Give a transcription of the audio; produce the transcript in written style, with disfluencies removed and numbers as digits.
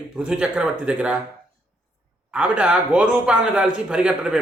పృథు చక్రవర్తి దగ్గర. ఆవిడ గోరూపాన్ని దాల్చి పరిగెట్టడమే.